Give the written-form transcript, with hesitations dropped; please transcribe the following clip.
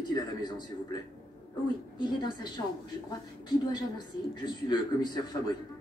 Est-il à la maison, s'il vous plaît? Oui, il est dans sa chambre, je crois. Qui dois-je annoncer? Je suis le commissaire Fabry.